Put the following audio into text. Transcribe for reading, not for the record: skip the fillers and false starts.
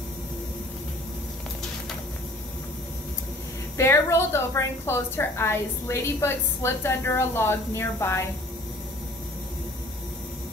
Bear rolled over and closed her eyes. Ladybug slipped under a log nearby.